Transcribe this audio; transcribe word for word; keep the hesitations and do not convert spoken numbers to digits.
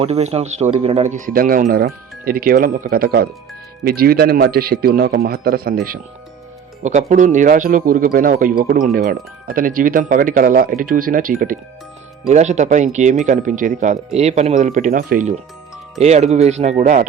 Motivational story వినడానికి సిద్ధంగా ఉన్నారా? ఇది కేవలం ఒక కథ కాదు, మీ జీవితాన్ని మార్చే శక్తి ఉన్న ఒక మహత్తర సందేశం. ఒకప్పుడు నిరాశలో కూరుకుపోయిన ఒక యువకుడు ఉండేవాడు. అతని జీవితం పగటి కలలా, ఎటు చూసినా చీకటి, నిరాశ తప్ప ఇంకేమీ కనిపించేది కాదు. ఏ పని మొదలుపెట్టినా ఫెయిల్యూర్, ఏ అడుగు వేసినా కూడా.